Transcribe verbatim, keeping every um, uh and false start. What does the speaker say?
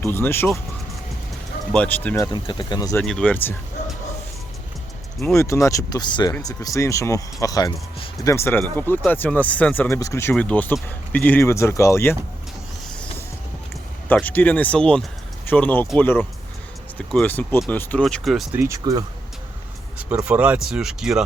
Тут знайшов. Бачите, м'ятинка така на задній дверці. Ну і то начебто все. В принципі, все іншому охайно. Йдемо всередину. Комплектація у нас сенсорний безключовий доступ, підігріви дзеркал є. Так, шкіряний салон чорного кольору з такою симпотною строчкою, стрічкою, з перфорацією шкіра.